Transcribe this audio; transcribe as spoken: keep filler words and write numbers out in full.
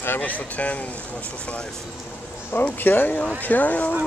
I was for ten, one's for five. Okay, okay, all